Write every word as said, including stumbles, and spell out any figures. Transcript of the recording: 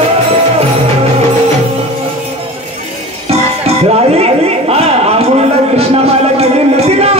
राई आंघोळीला कृष्णामाईला गेली नदीला.